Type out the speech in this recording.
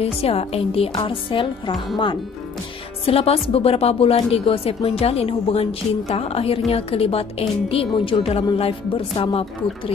Indonesia, Andy Arsel Rahman. Selepas beberapa bulan digosip menjalin hubungan cinta, akhirnya kelibat Andy muncul dalam live bersama Putri.